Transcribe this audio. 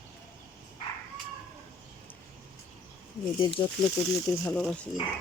এদের যত্ন করি, এদের ভালোবাসি।